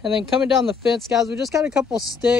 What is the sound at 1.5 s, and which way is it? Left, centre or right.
Speech, centre.